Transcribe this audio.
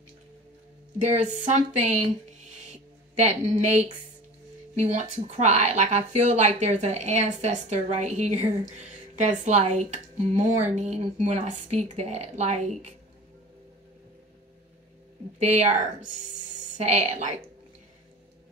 There's something that makes me want to cry. Like, I feel like there's an ancestor right here that's like mourning when I speak that. Like, they are sad. Like,